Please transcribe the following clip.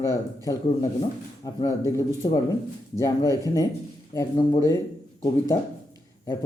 খেয়াল করুন না কেন, আপনারা দেখলে বুঝতে পারবেন যে আমরা এখানে 1 নম্বরে কবিতা, এরপর।